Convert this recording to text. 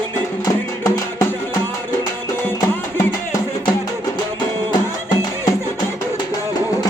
2 లక్షల రుణము మాఫీ చేసే ప్రభుత్వము.